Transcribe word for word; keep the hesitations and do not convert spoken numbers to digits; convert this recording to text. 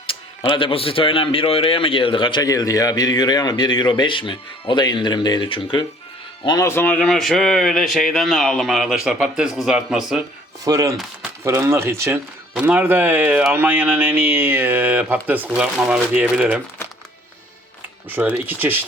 Valla depozitoyla bir euroya mı geldi? Kaça geldi ya? bir euroya mı? bir euro beş mi? O da indirimdeydi çünkü. Ondan sonra hocama şöyle şeyden de aldım arkadaşlar. Patates kızartması. Fırın. Fırınlık için. Bunlar da e, Almanya'nın en iyi e, patates kızartmaları diyebilirim. Şöyle iki çeşit.